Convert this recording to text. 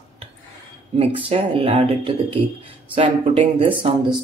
Mixture, I'll add it to the cake. So I'm putting this on this.